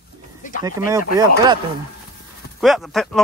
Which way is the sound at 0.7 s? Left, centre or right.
Centre.